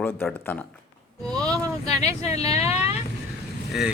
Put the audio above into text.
ದಡ್ಡತನ. ಓಹೋ, ಗಣೇಶ ಅಲ್ಲ. ಏ.